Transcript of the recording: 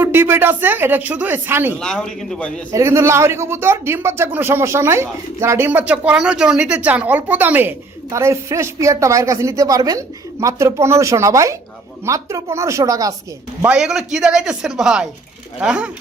Debate আছে, এটা শুধু সানি। লাহোরি কিন্তু ভাই। এটা কিন্তু লাহোরি কবুতর, ডিম বাচ্চা কোনো সমস্যা নাই। যারা ডিম বাচ্চা করানোর জন্য নিতে চান অল্প দামে, তারা এই ফ্রেশ পিয়ারটা ভাইয়ের কাছে নিতে পারবেন মাত্র 1500 না ভাই? মাত্র 1500 টাকা আজকে। ভাই এগুলো কি দেখাইতেছেন ভাই? হ্যাঁ?